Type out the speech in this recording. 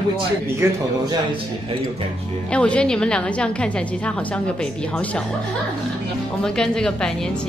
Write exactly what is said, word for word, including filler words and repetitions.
你跟彤彤这样一起很有感觉。哎，我觉得你们两个这样看起来，其实他好像个 baby，好小哦。我们跟这个百年企。